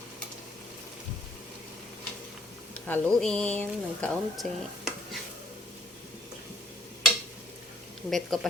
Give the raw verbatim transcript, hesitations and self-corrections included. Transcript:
Haluin ng kaunti. Bet ko pa.